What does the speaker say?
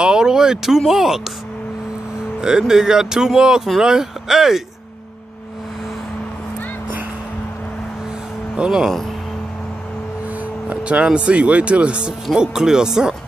All the way, 2 marks. That nigga got 2 marks from right. Hey! Hold on. I'm trying to see. Wait till the smoke clear or something.